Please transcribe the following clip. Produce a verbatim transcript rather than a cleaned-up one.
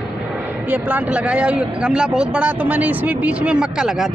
ये प्लांट लगाया, ये गमला बहुत बड़ा, तो मैंने इसमें बीच में मक्का लगा दिया।